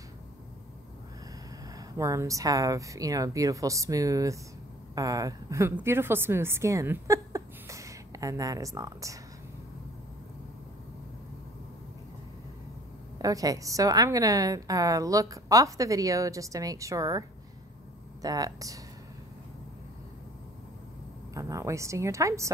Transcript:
Worms have, you know, a beautiful smooth, beautiful smooth skin. And that is not. Okay, so I'm gonna look off the video just to make sure that I'm not wasting your time. So.